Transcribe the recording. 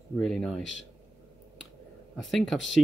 Really nice. I think I've seen